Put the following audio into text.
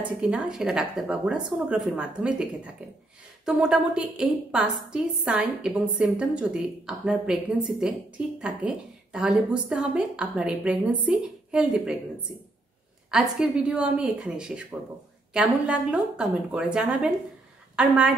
আছে কিনা সেটা ডাক্তারবাবুরা সোনোগ্রাফির মাধ্যমে দেখে থাকেন। তো মোটামুটি এই 5টি সাইন এবং সিমটম যদি আপনার প্রেগনেন্সিতে ঠিক থাকে তাহলে বুঝতে হবে আপনার এই pregnancy healthy pregnancy. আজকের ভিডিও আমি এখানেই শেষ করব। কেমন লাগলো কমেন্ট করে জানাবেন। আর মায়ের